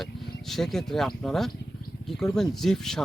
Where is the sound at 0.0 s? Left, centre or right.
Centre.